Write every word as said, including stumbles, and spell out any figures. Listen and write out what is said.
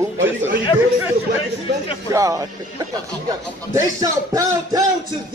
Are you, are you doing it for the black and Hispanics? God. They shall bow down to